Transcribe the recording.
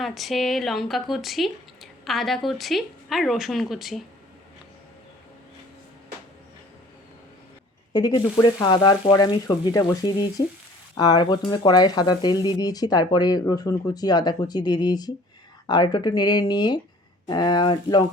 আছে লঙ্কা কুচি, আদা কুচি আর রসুন কুচি। এদিকে দুপুরে খাওয়া দাওয়ার পর আমি সবজিটা বসিয়ে দিয়েছি। আর প্রথমে কড়াইয়ে সাদা তেল দিয়ে দিয়েছি, তারপরে রসুন কুচি, আদা কুচি দিয়ে দিয়েছি। আর একটু একটু নেড়ে নিয়ে লঙ্কা।